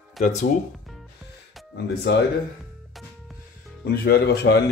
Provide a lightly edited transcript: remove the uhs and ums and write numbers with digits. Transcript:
Dazu an die Seite. Und ich werde wahrscheinlich